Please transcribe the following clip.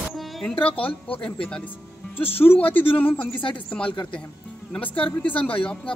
इंट्राकॉल और M45, जो शुरुआती दिनों में हम फंगिसाइड इस्तेमाल करते हैं। नमस्कार प्रिय किसान भाइयों, आपका